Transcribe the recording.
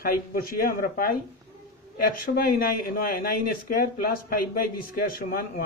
5 বসিয়ে আমরা পাই 100 by 9 square plus 5 by b square সমান।